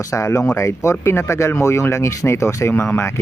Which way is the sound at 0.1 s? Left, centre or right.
Left.